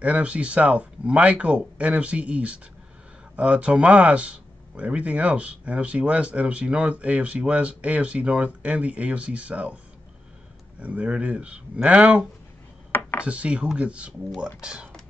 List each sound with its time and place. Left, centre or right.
0.0 s speech: centre
10.8 s speech: centre
12.9 s a sound: left
13.3 s speech: centre